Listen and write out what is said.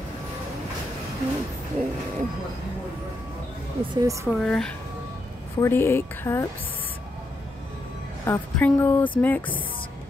Let's see. This is for 48 cups of Pringles mixed.